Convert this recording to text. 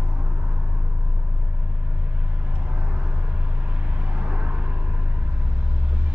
(no speech)